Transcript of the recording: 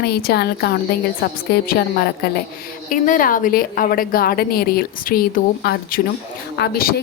ഈ ചാനൽ കാണുന്നതെങ്കിൽ സബ്സ്ക്രൈബ് ചെയ്യാൻ മറക്കല്ലേ. ഇന്ന് രാവിലെ അവിടെ ഗാർഡൻ ഏരിയയിൽ ശ്രീതുവും അർജുനും അഭിഷേക്.